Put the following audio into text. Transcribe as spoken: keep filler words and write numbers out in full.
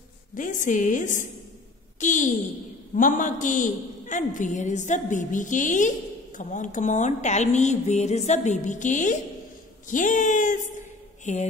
This is K, Mama K. And where is the baby K? Come on, come on, tell me, where is the baby K? Yes, here.